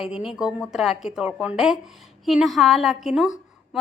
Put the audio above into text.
ಇದ್ದೀನಿ. ಗೋಮೂತ್ರ ಹಾಕಿ ತೊಳ್ಕೊಂಡೆ. ಇನ್ನು ಹಾಲು ಹಾಕಿನೂ.